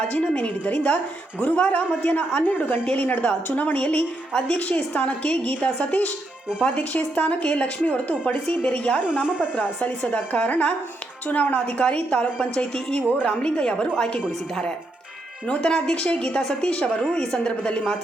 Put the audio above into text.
ರಾಜೀನಾಮೆ ನೀಡಿದ್ದರಿಂದ ಗುರುವಾರ ಮಧ್ಯಾಹ್ನ 12 ಗಂಟೆಯಲ್ಲಿ ನಡೆದ ಚುನಾವಣೆಯಲ್ಲಿ ಅಧ್ಯಕ್ಷೆ ಸ್ಥಾನಕ್ಕೆ ಗೀತಾ ಸತೀಶ್, ಉಪಾಧ್ಯಕ್ಷೆ ಸ್ಥಾನಕ್ಕೆ ಲಕ್ಷ್ಮಿ ಹೊರತುಪಡಿಸಿ ಬೇರೆ ಯಾರೂ ನಾಮಪತ್ರ ಸಲ್ಲಿಸದ ಕಾರಣ ಚುನಾವಣಾಧಿಕಾರಿ ತಾಲೂಕ್ ಪಂಚಾಯಿತಿ ಇಒ ರಾಮಲಿಂಗಯ್ಯ ಅವರು ಆಯ್ಕೆಗೊಳಿಸಿದ್ದಾರೆ. ನೂತನ ಅಧ್ಯಕ್ಷೆ ಗೀತಾ ಸತೀಶ್ ಅವರು ಈ ಸಂದರ್ಭದಲ್ಲಿ.